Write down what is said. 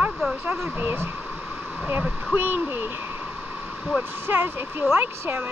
Those other bees, they have a queen bee, which says if you like salmon,